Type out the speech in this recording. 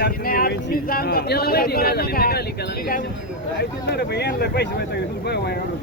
नाही, मी जाणतो. त्याला माहिती काय झालं, मी काय लिखायला. पैसे.